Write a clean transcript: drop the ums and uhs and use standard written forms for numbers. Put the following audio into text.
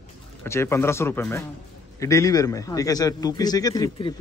अच्छा, ये 1500 रुपये में. ये डेली वेयर में. ये कैसा, टू पीस है क्या? Three? Three.